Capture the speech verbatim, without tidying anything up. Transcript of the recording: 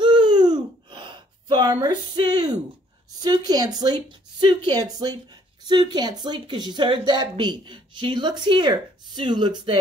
Ooh, Farmer Sue. Sue can't sleep. Sue can't sleep. Sue can't sleep 'cause she's heard that beat. She looks here. Sue looks there.